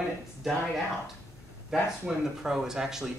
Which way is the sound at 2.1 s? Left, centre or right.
Centre.